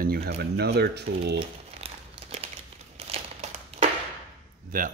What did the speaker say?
And you have another tool that